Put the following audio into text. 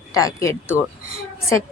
സെറ്റാക്കി എടുത്തു.